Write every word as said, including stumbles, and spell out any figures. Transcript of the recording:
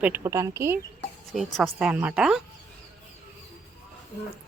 పెట్టుకోవడానికి సీడ్స్ వస్తాయన్నమాట.